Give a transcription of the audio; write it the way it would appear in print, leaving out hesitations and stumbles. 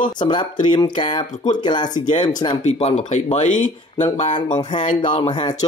សម្រាប់ត្រៀមការប្រកួតកីឡាស៊ីហ្គេមឆ្នាំ2023 និងបានបង្ហាញដល់មហាជ